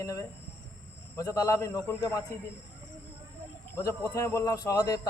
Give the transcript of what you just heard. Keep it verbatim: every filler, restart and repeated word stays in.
নেবে। বলছে তাহলে আপনি নকুলকে বাঁচিয়ে দিন। বলছে প্রথমে বললাম সহদেব।